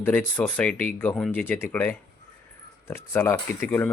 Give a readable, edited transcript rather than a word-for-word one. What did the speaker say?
Godrej society गहुंजेच्या तिकडे. तर चला, किती किलोमीटर?